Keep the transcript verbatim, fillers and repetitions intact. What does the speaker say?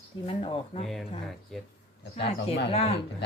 ที่มันออกเนาะ แม่น ค่ะ ห้าเจ็ด ตัดออกมา ห้าเจ็ดล่าง ก็เป็น